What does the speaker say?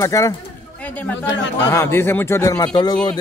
La cara. El dermatólogo. Ajá, dice muchos dermatólogos.